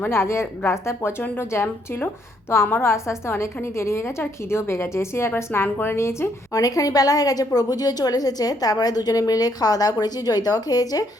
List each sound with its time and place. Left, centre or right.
0.1 s a woman's voice: left
6.5 s a woman's voice: left